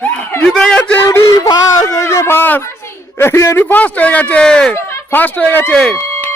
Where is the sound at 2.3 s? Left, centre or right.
Left.